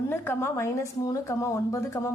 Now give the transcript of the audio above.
1, -3, 9,